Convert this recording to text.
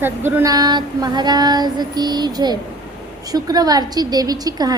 सद्गुरुनाथ महाराज की जय. शुक्रवारची देवीची कहाणी.